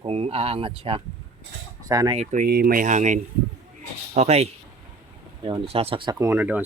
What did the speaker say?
Kung aangat siya. Sana ito'y may hangin. Okay. Ayun, isasaksak muna doon.